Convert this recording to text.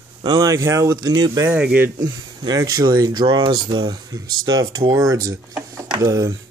I like how with the new bag it actually draws the stuff towards the